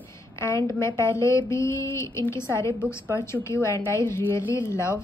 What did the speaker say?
And मैं पहले भी इनकी सारे बुक्स पढ़ चुकी हूँ and I really love.